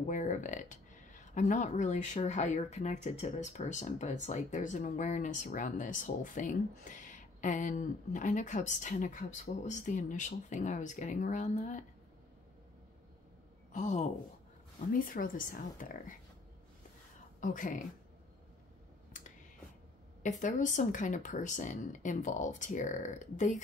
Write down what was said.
Aware of it. I'm not really sure how you're connected to this person, but it's like there's an awareness around this whole thing. And Nine of Cups, Ten of Cups, what was the initial thing I was getting around that? Oh, let me throw this out there. Okay. If there was some kind of person involved here, they